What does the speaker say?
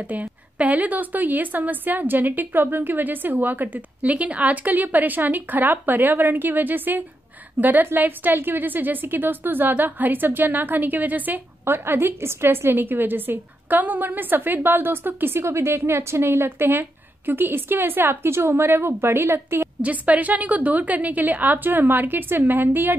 हैं। पहले दोस्तों ये समस्या जेनेटिक प्रॉब्लम की वजह से हुआ करती थी, लेकिन आजकल ये परेशानी खराब पर्यावरण की वजह से, गलत लाइफस्टाइल की वजह से, जैसे कि दोस्तों ज्यादा हरी सब्जियां ना खाने की वजह से और अधिक स्ट्रेस लेने की वजह से। कम उम्र में सफेद बाल दोस्तों किसी को भी देखने अच्छे नहीं लगते हैं, क्योंकि इसकी वजह से आपकी जो उम्र है वो बड़ी लगती है। जिस परेशानी को दूर करने के लिए आप जो है मार्केट से मेहंदी या